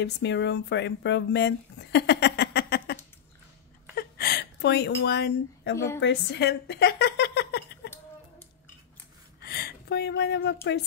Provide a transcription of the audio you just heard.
Gives me room for improvement. 0.1 of a percent. 0.1 of a percent.